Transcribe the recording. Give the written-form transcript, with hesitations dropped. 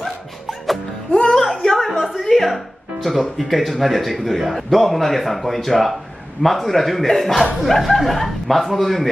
うわ、やばい、松潤やん。ちょっと一回ちょっとナディアチェックドゥルや。どうもナディアさん、こんにちは。松浦淳です。松本潤。